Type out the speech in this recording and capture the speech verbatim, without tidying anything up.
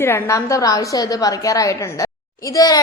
രണ്ടാമത്തെ പ്രാവശ്യം ഇത് പറിക്കാറായിട്ടുണ്ട്. ഇത്.